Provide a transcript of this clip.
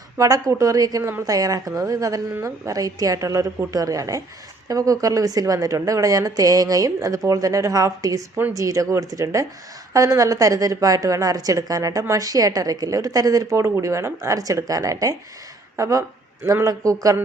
വട കൂട്ടുകറിയൊക്കെയാണ് നമ്മൾ തയ്യാറാക്കുന്നത്. ഇത് അതിൽ നിന്നും വെറൈറ്റി ആയിട്ടുള്ളൊരു കൂട്ടുകറിയാണ്. അപ്പോൾ കുക്കറിൽ വിസിൽ വന്നിട്ടുണ്ട്. ഇവിടെ ഞാൻ തേങ്ങയും അതുപോലെ തന്നെ ഒരു ഹാഫ് ടീസ്പൂൺ ജീരകവും എടുത്തിട്ടുണ്ട്. അതിന് നല്ല തരിതരിപ്പായിട്ട് വേണം അരച്ചെടുക്കാനായിട്ട്. മഷിയായിട്ട് അരക്കില്ല, ഒരു തരിതരിപ്പോട് കൂടി വേണം അരച്ചെടുക്കാനായിട്ട്. അപ്പം നമ്മൾ കുക്കറിന്റെ